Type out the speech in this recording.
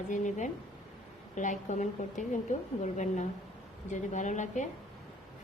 নেবেন। Like comment করতে কিন্তু বলবেন না যদি ভালো লাগে।